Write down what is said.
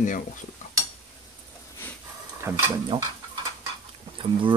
네요, 목소리가. 잠시만요. 물.